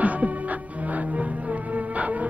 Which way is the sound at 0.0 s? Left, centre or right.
Right.